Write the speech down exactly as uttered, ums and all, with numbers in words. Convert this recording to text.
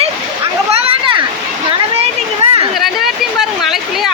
அங்க போக வேண்டாம், மழை பெய்யுது, இங்க வா. உங்க ரெண்டு பேர்த்தையும் பாருங்க, மலைக்குள்ளேயே.